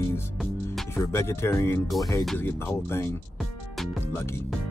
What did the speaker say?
If you're a vegetarian, go ahead, just get the whole thing. Lucky.